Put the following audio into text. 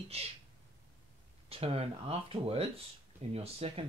Each turn afterwards, in your second